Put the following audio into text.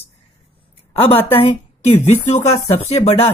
अब आता है कि विश्व का सबसे बड़ा